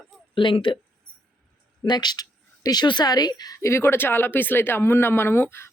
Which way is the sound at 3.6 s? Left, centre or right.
Left.